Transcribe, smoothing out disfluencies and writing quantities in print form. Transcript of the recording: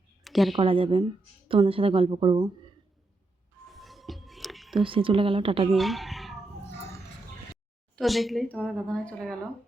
কি আর করা যাবে, তোমাদের সাথে গল্প করব। তো সে চলে গেল টাটা দিয়ে। তো দেখলেই তোমাদের দাদাভাই চলে গেল।